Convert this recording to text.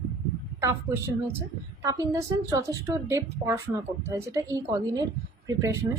Tough question হয়েছে। Tough in the sense যথেষ্ট depth পড়াশোনা করতে হয়, যেটা এই কদিনের প্রিপারেশনে।